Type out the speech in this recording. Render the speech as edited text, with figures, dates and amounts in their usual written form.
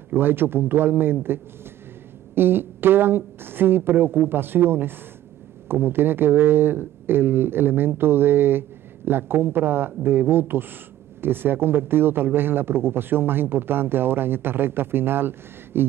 Lo ha hecho puntualmente. Y quedan sí preocupaciones, como tiene que ver el elemento de la compra de votos, que se ha convertido tal vez en la preocupación más importante ahora en esta recta final y